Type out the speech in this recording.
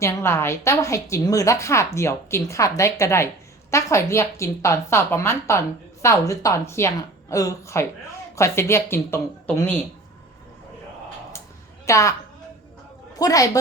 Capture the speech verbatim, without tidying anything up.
หยังหลาย แต่ว่าให้กินมื้อละคาบเดียว กินคาบได้ก็ได้แต่ข่อยเรียกกินตอนเช้าประมาณตอนเช้าหรือตอนเที่ยงอะเออข่อยข่อยสิเรียกกินตรงตรงนี้ กะ ผู้ใด